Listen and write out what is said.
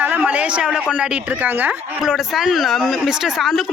மலேசியாவில் கொண்டாடிட்டு இருக்காங்க. உங்களோட சன் மிஸ்டர் சாந்து.